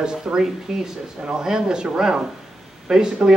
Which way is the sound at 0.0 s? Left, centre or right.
Centre.